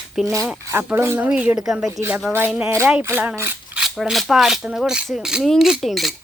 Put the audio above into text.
പിന്നെ അപ്പോഴൊന്നും വീഡിയോ എടുക്കാൻ പറ്റിയില്ല. അപ്പോൾ വൈകുന്നേരം ആയപ്പോഴാണ് ഇവിടെ നിന്ന് പാടത്തുനിന്ന് കുറച്ച് മീൻ കിട്ടിയിട്ടുണ്ട്.